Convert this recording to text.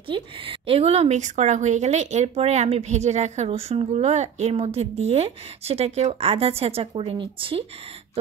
এগুলো মিক্স করা হয়ে গেলে এরপরে আমি ভেজে রাখা রসুনগুলো এর মধ্যে দিয়ে সেটাকেও আধা ছেঁচা করে নিচ্ছি। তো।